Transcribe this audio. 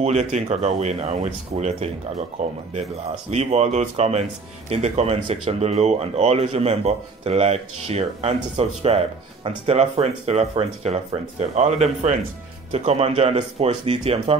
You think I go win and which school you think I go come dead last. Leave all those comments in the comment section below, and always remember to like, share, and to subscribe, and to tell a friend, to tell a friend, to tell a friend, to tell all of them friends to come and join the Sports DTM family.